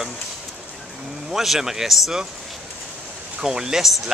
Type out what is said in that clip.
Moi, j'aimerais ça qu'on laisse de